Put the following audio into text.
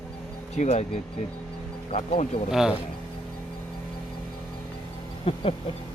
지가 이제 가까운 쪽으로 어. 피하네.